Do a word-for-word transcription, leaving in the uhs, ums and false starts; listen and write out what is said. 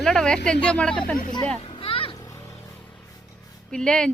ನೋಡವ, ಎಷ್ಟು ಎಂಜಾಯ್ ಮಾಡಕತ್ತಾನ ಪಿಲ್ಯ ಪಿಲ್ಯ.